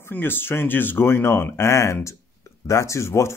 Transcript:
Something strange is going on, and that is what